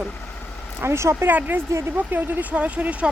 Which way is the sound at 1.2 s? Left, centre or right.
Right.